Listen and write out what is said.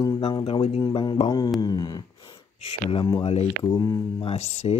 Tang tang bang bong. Assalamualaikum Mas.